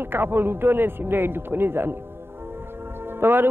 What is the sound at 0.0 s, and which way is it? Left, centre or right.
A man's voice, right.